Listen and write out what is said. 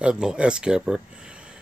Had in the last camper.